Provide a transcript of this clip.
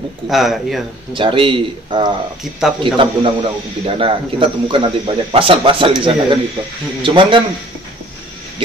Buku. Ah, iya. Cari kitab Undang-Undang Hukum Pidana, kita temukan nanti banyak pasal-pasal di sana kan gitu. Cuman kan.